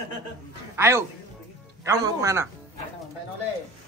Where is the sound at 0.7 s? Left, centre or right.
Centre.